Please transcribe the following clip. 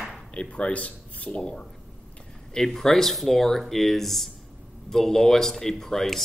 A price floor. A price floor is the lowest a price